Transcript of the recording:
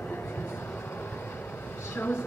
Shows.